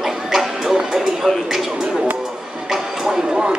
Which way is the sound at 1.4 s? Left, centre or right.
Centre.